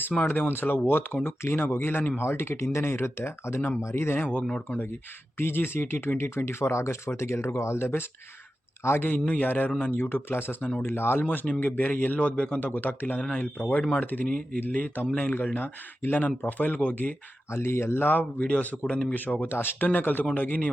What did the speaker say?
Miss ಮಾಡದೆ ಒಂದು ಸಲ ಓದ್ಕೊಂಡು ಕ್ಲೀನಾಗಿ ಹೋಗಿ. ಇಲ್ಲ ನಿಮ್ಮ ಹಾಲ್ ಟಿಕೆಟ್ ಹಿಂದೆನೇ ಇರುತ್ತೆ, ಅದನ್ನು ಮರೀದೇನೆ ಹೋಗಿ ನೋಡ್ಕೊಂಡೋಗಿ. PGCET 2024 August 4ಗೆ ಎಲ್ರಿಗೂ all the best. ಹಾಗೆ ಇನ್ನೂ ಯಾರ್ಯಾರು ನಾನು ಯೂಟ್ಯೂಬ್ ಕ್ಲಾಸಸ್ನ ನೋಡಿಲ್ಲ, ಆಲ್ಮೋಸ್ಟ್ ನಿಮಗೆ ಬೇರೆ ಎಲ್ಲಿ ಓದಬೇಕು ಅಂತ ಗೊತ್ತಾಗ್ತಿಲ್ಲ ಅಂದರೆ ನಾನು ಇಲ್ಲಿ ಪ್ರೊವೈಡ್ ಮಾಡ್ತಿದ್ದೀನಿ ಇಲ್ಲಿ ತಮ್ನೈಲ್ಗಳನ್ನ. ಇಲ್ಲ ನನ್ನ ಪ್ರೊಫೈಲ್ಗೆ ಹೋಗಿ, ಅಲ್ಲಿ ಎಲ್ಲ ವೀಡಿಯೋಸು ಕೂಡ ನಿಮಗೆ ಶೋ ಆಗುತ್ತೆ. ಅಷ್ಟನ್ನೇ ಕಲ್ತ್ಕೊಂಡೋಗಿ ನೀವು.